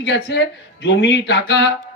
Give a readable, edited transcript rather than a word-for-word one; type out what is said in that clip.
গেছে, জমি টাকা।